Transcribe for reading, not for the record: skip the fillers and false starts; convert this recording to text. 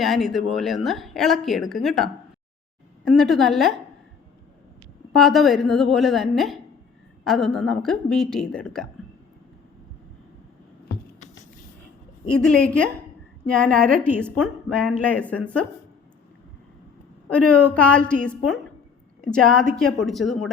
ഞാൻ ഇതുപോലെ ഒന്ന് ഇളക്കിയെടുക്കും കേട്ടോ. എന്നിട്ട് നല്ല പത വരുന്നത് പോലെ തന്നെ അതൊന്ന് നമുക്ക് ബീറ്റ് ചെയ്തെടുക്കാം. ഇതിലേക്ക് ഞാൻ 1/2 ടീസ്പൂൺ വാനില എസൻസും ഒരു 1/4 ടീസ്പൂൺ ജാതിക്ക പൊടിച്ചതും കൂടെ.